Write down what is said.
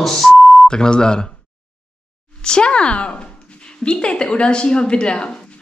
Tak nazdar. Čau! Vítejte u dalšího videa.